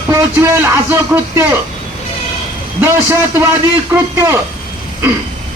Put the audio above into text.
पोचवेल असं कृत्य, दहशतवादी कृत्य.